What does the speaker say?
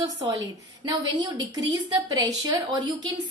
Of solid. Now when you decrease the pressure, or you can